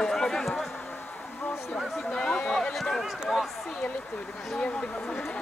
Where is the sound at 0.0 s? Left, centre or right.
Centre.